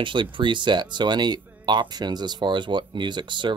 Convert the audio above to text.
Essentially preset, so any options as far as what music service.